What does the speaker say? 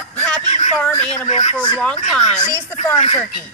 Happy farm animal for a long time. She's the farm turkey.